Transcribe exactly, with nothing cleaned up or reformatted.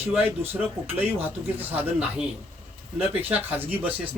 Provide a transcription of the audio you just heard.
शिवाय दुसरं कुठलंही वाहतुकीचं साधन नाही. नपेक्षा खाजगी बसेस.